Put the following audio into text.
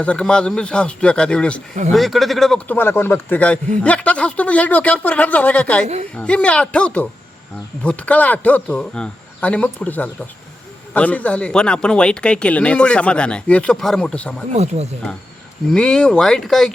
सारखं माझं मीच हसतो एखाद्या वेळेस, मी इकडे तिकडे बघतो, मला कोण बघते काय, एकटाच हसतो, म्हणजे हे डोक्यावर परिणाम झाला का काय, हे मी आठवतो, भूतकाळ आठवतो आणि मग पुढे चालत असतो. असे झाले. पण आपण वाईट काही केलं नाही याचं मुळीच समाधान आहे. याचं फार मोठं समाधान. महत्वाचं आहे. मी वाईट काय.